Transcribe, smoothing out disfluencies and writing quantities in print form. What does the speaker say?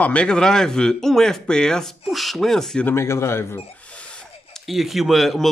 A Mega Drive, um FPS por excelência na Mega Drive. E aqui uma